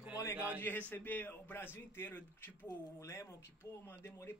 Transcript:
Mó legal de receber o Brasil inteiro, tipo o Lemon, que, pô, mano, demorei.